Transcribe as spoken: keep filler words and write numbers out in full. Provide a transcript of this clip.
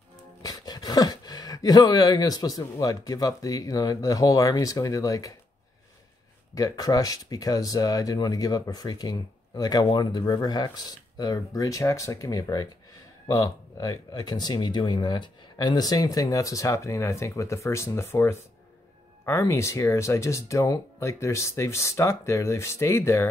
You know, I'm supposed to, what, give up the, you know, the whole army is going to, like, get crushed because uh, I didn't want to give up a freaking, like, I wanted the river hex, or bridge hex. Like, give me a break. Well, I, I can see me doing that. And the same thing that's what's happening, I think, with the first and the fourth armies here is I just don't, like, there's, they've stuck there, they've stayed there.